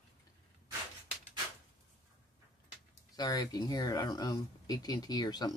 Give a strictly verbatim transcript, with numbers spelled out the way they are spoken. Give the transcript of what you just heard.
Sorry if you can hear it. I don't know, A T and T or something.